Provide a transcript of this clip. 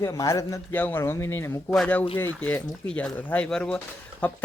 મારે જ નથી જવું, મારા મમ્મીને એને મૂકવા જવું છે કે મૂકી જાય તો થાય, બરોબર. હપ્તા.